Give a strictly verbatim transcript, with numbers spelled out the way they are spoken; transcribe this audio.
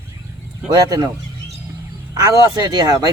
ওই হাতে নাও, আরো আছে এটি। হ্যাঁ ভাই।